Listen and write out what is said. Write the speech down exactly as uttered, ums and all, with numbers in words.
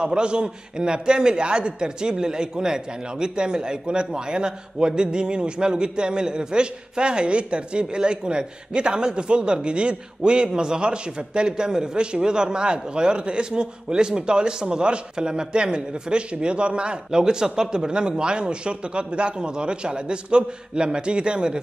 ابرزهم انها بتعمل اعاده ترتيب للايقونات، يعني لو جيت تعمل ايقونات معينة ووديت دي يمين وشمال وجيت تعمل refresh فهيعيد ترتيب الايقونات. جيت عملت folder جديد وما ظهرش، فبالتالي بتعمل refresh بيظهر معاك. غيرت اسمه والاسم بتاعه لسه ما ظهرش، فلما بتعمل refresh بيظهر معاك. لو جيت سطبت برنامج معين وال shortcut بتاعته ما ظهرتش على ال desktop، لما تيجي تعمل.